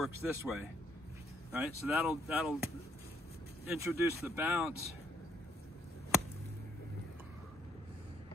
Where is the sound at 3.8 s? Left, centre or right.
Centre.